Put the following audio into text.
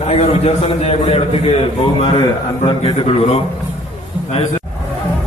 விநாயகர் விசர்சனம் செய்யக்கூடிய இடத்துக்கு போகுமாறு அன்புடன் கேட்டுக்கொள்கிறோம்.